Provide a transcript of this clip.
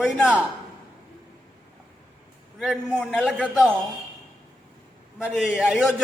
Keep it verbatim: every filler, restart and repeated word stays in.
పోయిన రెండు మూడు నెలల క్రితం మరి అయోధ్య.